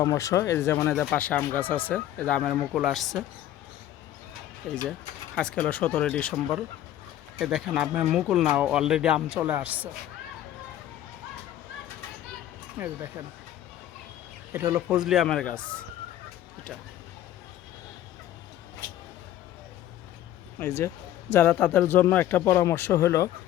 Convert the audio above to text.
পরামর্শ, এই যেমন এই যে পাশে আম গাছ আছে, এই যে আমের মুকুল আসছে। এই যে আজকে হলো 17ই ডিসেম্বর। এই দেখেন আমের মুকুল না, অলরেডি আম চলে আসছে। এই যে দেখেন, এটা হলো ফজলি আমের গাছ। এটা এই যে যারা, তাদের জন্য একটা পরামর্শ হলো।